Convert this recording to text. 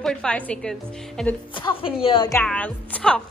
0.5 seconds, and it's tough in here, guys. Tough.